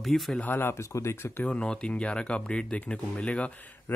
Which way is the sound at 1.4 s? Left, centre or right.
Centre.